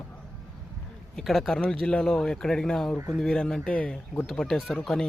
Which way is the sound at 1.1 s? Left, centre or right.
Centre.